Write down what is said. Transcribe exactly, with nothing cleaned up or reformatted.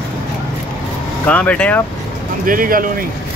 कहाँ बैठे हैं आप? हम दिल्ली कॉलोनी।